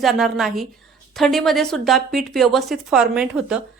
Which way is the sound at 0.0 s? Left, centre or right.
Centre.